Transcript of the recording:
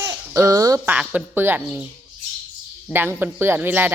เออ ปากเปื้อนๆ นี่ ดังเปื้อนๆ เวลา